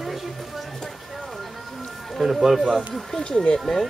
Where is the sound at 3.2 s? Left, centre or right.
Left.